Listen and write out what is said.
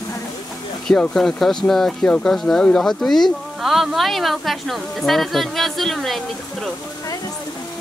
کی اوکش نه، کی اوکش نه؟ او راحت تویی؟ آه، ماییم اوکش نم. ده سر از اون میا ظلم نه می دخترو.